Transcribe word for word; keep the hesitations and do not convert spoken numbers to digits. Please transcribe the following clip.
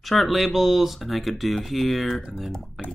Chart labels, and I could do here, and then I could